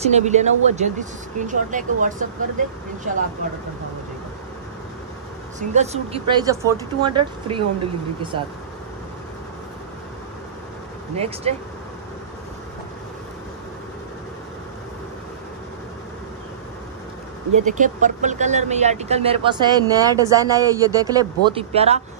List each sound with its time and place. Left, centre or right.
0.0 s speech: centre
5.6 s speech: centre
11.1 s speech: centre
17.6 s speech: right